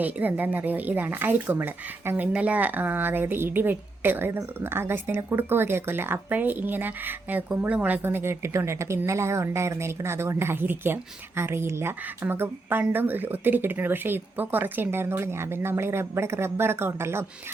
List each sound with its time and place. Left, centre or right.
0.0 s speech: right